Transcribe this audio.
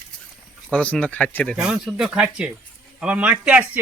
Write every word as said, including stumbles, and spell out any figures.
কত সুন্দর খাচ্ছে দেখুন। কেমন শুদ্ধ খাচ্ছে, আবার মারতে আসছে।